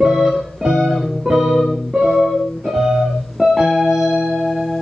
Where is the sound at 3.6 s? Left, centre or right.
Centre.